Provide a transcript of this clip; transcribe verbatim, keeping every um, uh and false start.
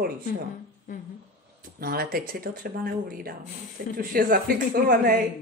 Bolí, jo. Mm-hmm. No ale teď si to třeba neuhlídal, no. Teď už je zafixovaný.